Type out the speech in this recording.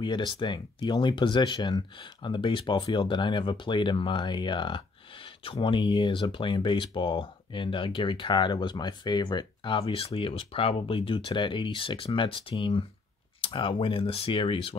Weirdest thing. The only position on the baseball field that I never played in my 20 years of playing baseball. And Gary Carter was my favorite. Obviously, it was probably due to that 86 Mets team winning the series.